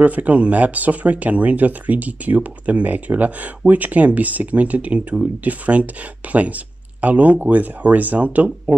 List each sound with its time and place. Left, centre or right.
0.0 s speech: right